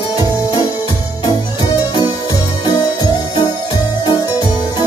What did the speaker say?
(no speech)